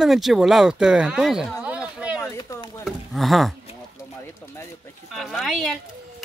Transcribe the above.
Andan enchivolados ustedes entonces. Un aplomadito, don Güero. Ajá. Un aplomadito medio pechito blanco. Ay, el...